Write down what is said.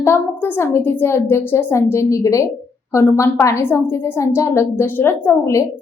तंटामुक्त समितीचे अध्यक्ष संजय निगडे, हनुमान पाणी संस्थेचे संचालक दशरथ चौगले.